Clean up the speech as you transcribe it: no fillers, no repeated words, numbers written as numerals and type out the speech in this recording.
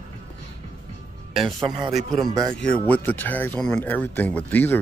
And somehow they put them back here with the tags on them and everything. But these are